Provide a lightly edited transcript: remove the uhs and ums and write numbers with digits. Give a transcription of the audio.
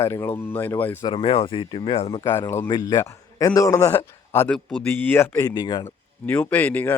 കാര്യങ്ങളൊന്നും അതിന്റെ വൈസർമയോ സീറ്റുമയോ അതൊന്നും കാര്യങ്ങളൊന്നും ഇല്ല. എന്തുകൊണ്ടെന്നാൽ അത് പുതിയ പെയിൻറ്റിങ്ങാണ്, ന്യൂ പെയിൻറ്റിങ്.